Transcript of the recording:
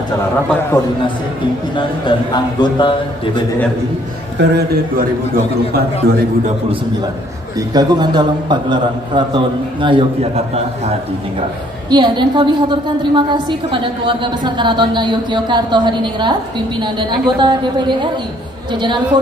Acara Rapat Koordinasi Pimpinan dan Anggota DPD RI periode 2024-2029 di Kagungan Dalem Pagelaran Kraton Ngayogyakarta Hadiningrat. Ya, dan kami haturkan terima kasih kepada keluarga besar Keraton Ngayogyakarta Hadiningrat, pimpinan dan anggota DPD RI, jajaran.